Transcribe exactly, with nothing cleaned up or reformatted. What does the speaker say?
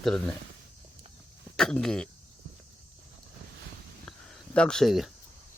들었네. 큰 게. 딱 세 개.